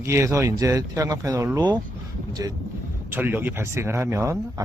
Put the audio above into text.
여기에서 이제 태양광 패널로 이제 전력이 발생을 하면.